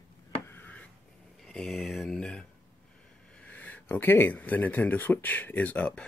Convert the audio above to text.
And okay, the Nintendo Switch is up.